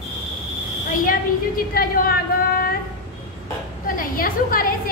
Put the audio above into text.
અહીંયા બીજું ચિત્ર જો આગળ. તો નૈયા શું કરે છે?